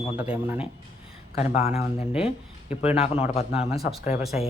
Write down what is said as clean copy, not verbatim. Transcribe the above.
ఉంటుందేమోనని, కానీ బాగానే ఉందండి. ఇప్పుడు నాకు 114 మంది సబ్స్క్రైబర్స్ అయ్యారు.